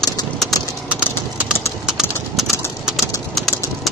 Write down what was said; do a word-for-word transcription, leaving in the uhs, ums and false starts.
(no speech)